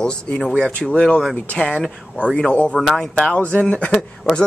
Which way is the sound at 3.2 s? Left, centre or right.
Centre.